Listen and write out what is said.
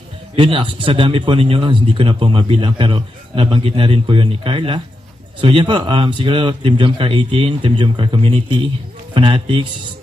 Yun na, sa dami po ninyo, hindi ko na po mabilang, pero nabanggit na rin po yun ni Carla. So yun po, siguro Team Jomcar 18, Team Jomcar Community, Fanatics,